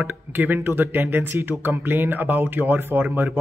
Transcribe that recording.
Given to the tendency to complain about your former